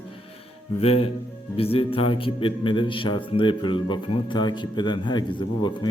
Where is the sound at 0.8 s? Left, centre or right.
Left.